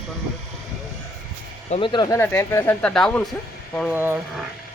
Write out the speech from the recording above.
તો મિત્રો છે ને, ટેમ્પરેચર તો ડાઉન છે પણ.